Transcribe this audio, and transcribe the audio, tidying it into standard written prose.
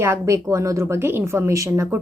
ಆಗಬೇಕು ಅನ್ನೋದ್ರ ಬಗ್ಗೆ ಇನ್ಫಾರ್ಮೇಶನ್ನ.